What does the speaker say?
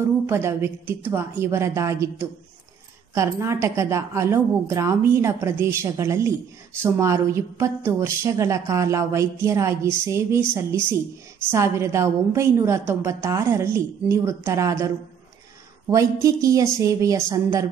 ಅಪರೂಪದ ವ್ಯಕ್ತಿತ್ವ ಇವರದಾಗಿತ್ತು. ಕರ್ನಾಟಕದ ಹಲವು ಗ್ರಾಮೀಣ ಪ್ರದೇಶಗಳಲ್ಲಿ ಸುಮಾರು 20 ವರ್ಷಗಳ ಕಾಲ ವೈದ್ಯರಾಗಿ ಸೇವೆ ಸಲ್ಲಿಸಿ 1996ರಲ್ಲಿ ನಿವೃತ್ತರಾದರು. ವೈದ್ಯಕೀಯ ಸೇವೆಯ ಸಂದರ್ಭ.